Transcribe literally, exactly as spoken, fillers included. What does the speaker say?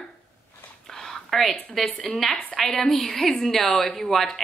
All right, this next item, you guys know if you watch